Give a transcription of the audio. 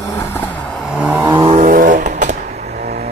(no speech)